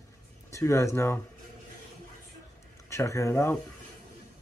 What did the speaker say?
So you guys know, checking it out.